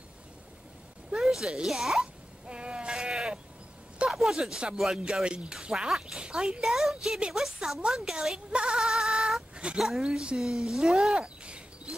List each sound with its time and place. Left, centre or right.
1.2 s speech: centre
2.4 s sheep: centre
4.1 s a sound: centre
4.4 s speech: centre
4.7 s speech: centre
5.2 s speech: centre
6.6 s speech: centre
8.5 s speech: centre
9.8 s speech: centre
11.1 s a sound: right